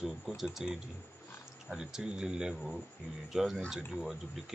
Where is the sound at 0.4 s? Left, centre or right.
Centre.